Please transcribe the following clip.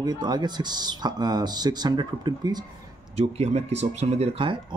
तो आ गया 650 रुपीज़, जो कि हमें किस ऑप्शन में दे रखा है?